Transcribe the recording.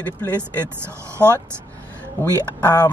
The place, it's hot. We